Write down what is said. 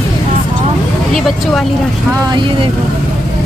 ये बच्चों वाली राखी। हाँ ये देखो।